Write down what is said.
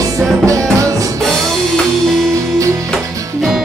Said there's no.